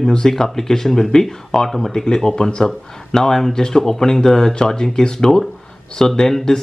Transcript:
Music application will be automatically opens up. Now I am just opening the charging case door. So then this